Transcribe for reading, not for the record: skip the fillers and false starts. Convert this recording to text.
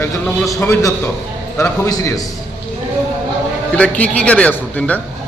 একজন নাম হলো সমীর দত্ত। তারা খুবই সিরিয়াস। এটা কি কি গাড়ি আসলো তিনটা?